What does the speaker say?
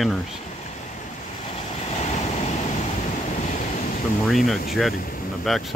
It's the marina jetty on the back.